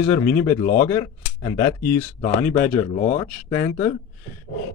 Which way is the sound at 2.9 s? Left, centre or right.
Left.